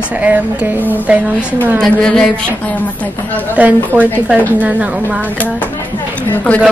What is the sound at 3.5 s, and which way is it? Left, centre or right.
A woman's voice, right.